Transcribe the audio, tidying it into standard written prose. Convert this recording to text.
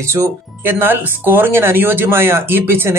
എന്നാൽ സ്കോറിംഗിന് അനുയോജ്യമായ ഈ പിച്ചിന്